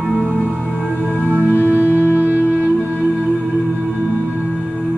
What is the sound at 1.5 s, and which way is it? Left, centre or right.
Music, left.